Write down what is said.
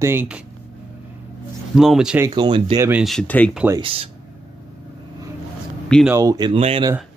Think Lomachenko and Devin should take place? You know, Atlanta.